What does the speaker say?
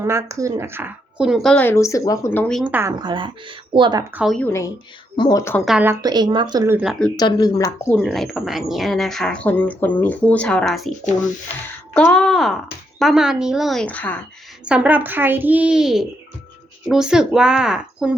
มากขึ้นนะคะ คุณก็เลยรู้สึกว่าคุณต้องวิ่งตามเขาแล้ว กลัวแบบเขาอยู่ในโหมดของการรักตัวเองมากจนลืมรักคุณอะไรประมาณนี้นะคะ คนมีคู่ชาวราศีกุม ก็ ประมาณนี้เลยค่ะสำหรับใครที่ รู้สึกว่าคุณ